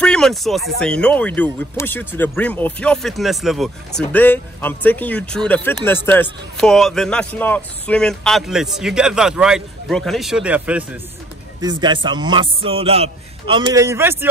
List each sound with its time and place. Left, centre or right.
0.0 s speech: centre
11.6 s speech: centre